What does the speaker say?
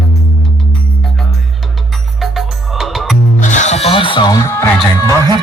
Super sound present बाहेर.